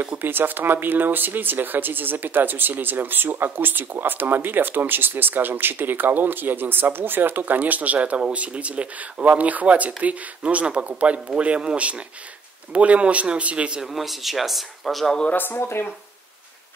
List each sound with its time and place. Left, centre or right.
0.2 s speech: right
13.9 s speech: centre
15.3 s speech: left